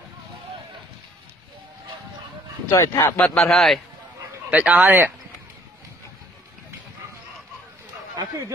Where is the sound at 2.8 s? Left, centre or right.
Left.